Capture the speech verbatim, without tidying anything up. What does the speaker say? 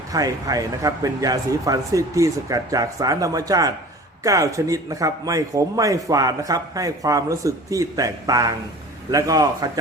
ไทยไผ่นะครับเป็นยาสีฟันที่สกัดจากสารธรรมชาติ เก้า ชนิดนะครับ ไม่ขมไม่ฝาดนะครับ ให้ความรู้สึกที่แตกต่าง และก็ขจัด